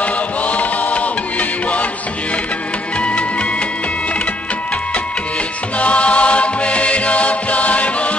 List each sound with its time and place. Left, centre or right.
0.0 s music: left
3.0 s music: left
5.8 s music: left